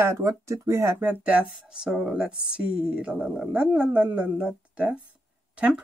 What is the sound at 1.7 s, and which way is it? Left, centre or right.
Speech, centre.